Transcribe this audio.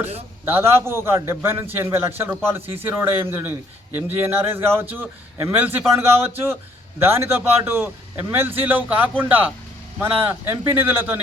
దాదాపు ఒక 70 నుంచి 80 లక్షల రూపాయలు సీసీ రోడ్ వేయడం జరిగింది. ఎంజీఎన్ఆర్ఈజీఎస్ కావచ్చు, ఎమ్మెల్సీ ఫండ్ కావచ్చు, దానితో పాటు ఎమ్మెల్సీలో కాకుండా మన ఎంపీ నిధులతో.